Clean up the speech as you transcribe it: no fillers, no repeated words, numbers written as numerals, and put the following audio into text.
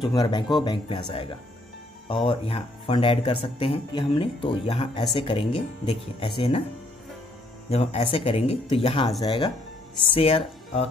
जो हमारा बैंक होगा बैंक में आ जाएगा। और यहाँ फंड ऐड कर सकते हैं ये हमने, तो यहाँ ऐसे करेंगे, देखिए ऐसे है ना, जब हम ऐसे करेंगे तो यहाँ आ जाएगा शेयर।